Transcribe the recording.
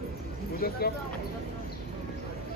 보셨어?